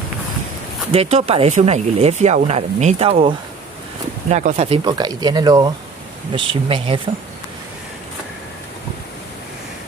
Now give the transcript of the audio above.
De esto parece una iglesia, una ermita o una cosa así, porque ahí tiene los chismes esos.